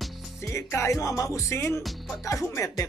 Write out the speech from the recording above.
Se cair numa manga o sino, pode estar jumento dentro.